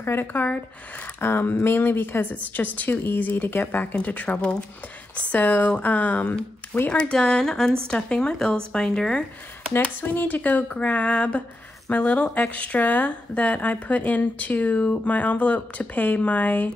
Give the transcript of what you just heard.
Credit card, mainly because it's just too easy to get back into trouble. So we are done unstuffing my bills binder. Next, we need to go grab my little extra that I put into my envelope to pay my